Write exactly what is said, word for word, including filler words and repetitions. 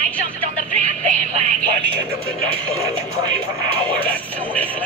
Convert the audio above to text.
I jumped on the black bandwagon. By the end of the night, we'll have you crying for hours. As soon as